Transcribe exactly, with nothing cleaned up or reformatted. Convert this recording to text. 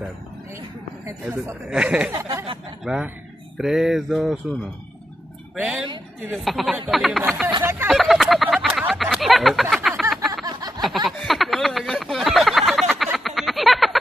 Va, tres, dos, uno. Ven y descubre Colima.